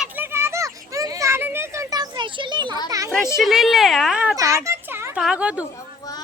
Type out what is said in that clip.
Fresh నీళ్ళే తాగొద్దు.